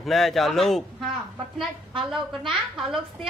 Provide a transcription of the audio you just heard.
ភ្នែកចលោក ហាបិទភ្នែកអលោកកណាអលោកស្ទា។